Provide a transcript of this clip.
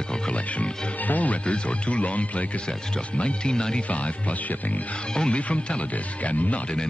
Collection. 4 records or 2 long play cassettes, just $19.95 plus shipping. Only from Teledisc and not in any